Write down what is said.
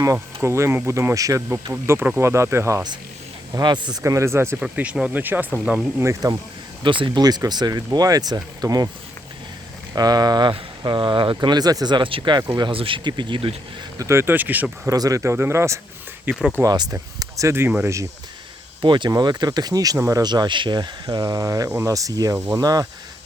Коли ми будемо ще допрокладати газ. Газ з каналізації практично одночасно, в них там досить близько все відбувається, тому каналізація зараз чекає, коли газовщики підійдуть до тої точки, щоб розрити один раз і прокласти. Це дві мережі. Потім електротехнічна мережа ще у нас є, вона.